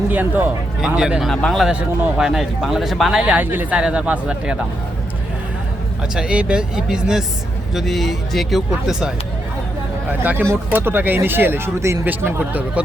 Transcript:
Indian তো, বাংলাদেশ না, বাংলাদেশে কোনো হয় না এটি। বাংলাদেশে বানাইলে হাইস গেলে 4000 5000 টাকা দাম। আচ্ছা, এই বিজনেস যদি যে কেউ করতে চায়, তাকে মোট কত টাকা ইনিশিয়ালি শুরুতে ইনভেস্টমেন্ট করতে হবে? কত?